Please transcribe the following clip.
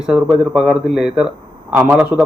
हजार रुपये जर पगार दिले तर आम्हालासुद्धा.